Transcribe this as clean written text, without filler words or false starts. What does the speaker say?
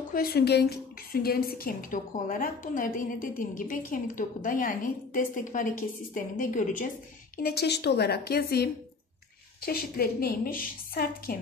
Ve süngerimsi kemik doku olarak bunları da yine dediğim gibi kemik dokuda, yani destek ve hareket sisteminde göreceğiz. Yine çeşit olarak yazayım. Çeşitleri neymiş? Sert kemik.